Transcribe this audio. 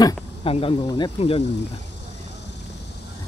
한강공원의 풍경입니다.